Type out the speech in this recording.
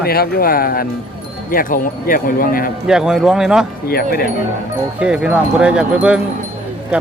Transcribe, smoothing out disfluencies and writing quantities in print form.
นี่ครับอยู่ว่าอันแยกเขาแยกห้วยหลวงนี่ครับ แยกห้วยหลวงนี่เนาะ แยกไฟแดงห้วยหลวง โอเค พี่น้องผู้ใดอยากไปเบิ่ง